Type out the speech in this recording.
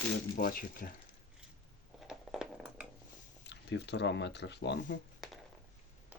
Як бачите, 1,5 метра шлангу.